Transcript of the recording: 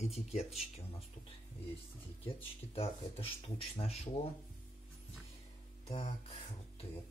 Этикеточки у нас тут есть этикеточки. Так, это штучно шло. Так, вот.